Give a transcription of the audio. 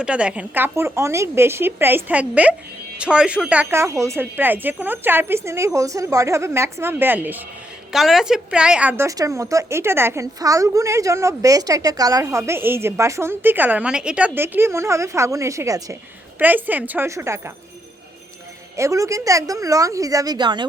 ওটা দেখেন, কাপড় অনেক বেশি, প্রাইস থাকবে 600 টাকা হোলসেল প্রাইস। যে কোনো 4 পিস নিলেই হোলসেল, বডি হবে ম্যাক্সিমাম 42। কালার আছে প্রায় 8-10টার মতো। এটা দেখেন, ফাল্গুনের জন্য বেস্ট একটা কালার হবে, এই যে বাসন্তী কালার, মানে এটা দেখলেই মনে হবে ফাগুন এসে গেছে। প্রাইস সেম 600 টাকা। এগুলো কিন্তু একদম long hijabi gown.